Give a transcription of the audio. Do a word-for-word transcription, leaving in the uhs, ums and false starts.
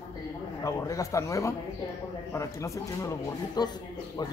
La borrega está nueva para que no se quemen los borditos. Pues.